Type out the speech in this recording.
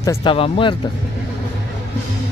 Estaba muerta.